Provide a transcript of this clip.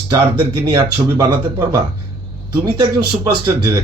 স্টারদেরকে নিয়ে আর ছবি বানাতে পারবা? তুমি তো একজন সুপারস্টার ডিরেক্টর।